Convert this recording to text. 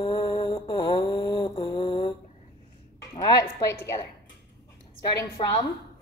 All right, let's play it together. Starting from